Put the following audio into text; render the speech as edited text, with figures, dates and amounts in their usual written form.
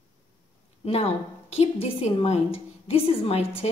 Now, keep this in mind. This is my